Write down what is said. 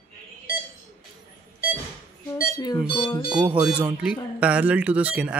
First we'll go horizontally parallel to the skin.